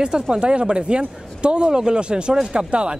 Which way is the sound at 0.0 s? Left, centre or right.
Right.